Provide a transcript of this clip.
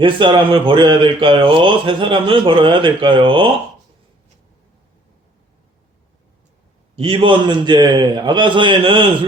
옛사람을 버려야 될까요? 새 사람을 버려야 될까요? 2번 문제. 아가서에는